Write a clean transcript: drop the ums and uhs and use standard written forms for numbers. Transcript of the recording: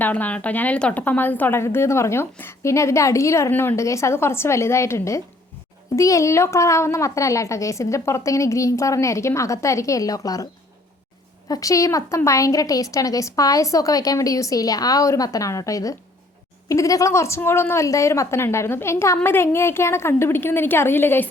ഉണ്ടാവുന്നതാണ് കേട്ടോ. ഞാനതിൽ തൊട്ടപ്പം അത് തുടരുത് എന്ന് പറഞ്ഞു. പിന്നെ അതിന്റെ അടിയിൽ ഒരെണ്ണം ഉണ്ട് ഗൈസ്, അത് കുറച്ച് വലുതായിട്ടുണ്ട്. ഇത് യെല്ലോ കളർ ആവുന്ന മത്തനല്ല കേട്ടോ ഗൈസ്, ഇതിന്റെ പുറത്തിങ്ങനെ ഗ്രീൻ കളർ തന്നെ ആയിരിക്കും, അകത്തായിരിക്കും യെല്ലോ കളർ. പക്ഷേ ഈ മത്തൻ ഭയങ്കര ടേസ്റ്റാണ് ഗൈസ്. പായസമൊക്കെ വെക്കാൻ വേണ്ടി യൂസ് ചെയ്യില്ല, ആ ഒരു മത്തനാണ് കേട്ടോ ഇത്. പിന്നെ ഇതിനേക്കാളും കുറച്ചും കൂടെ ഒന്ന് വലുതായൊരു മത്തനുണ്ടായിരുന്നു. എന്റെ അമ്മ ഇത് എങ്ങനെയൊക്കെയാണ് കണ്ടുപിടിക്കുന്നത് എനിക്കറിയില്ല ഗൈസ്.